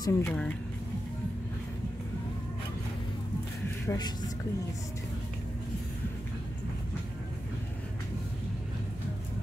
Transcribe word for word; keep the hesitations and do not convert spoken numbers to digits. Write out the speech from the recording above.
Jar. Fresh squeezed.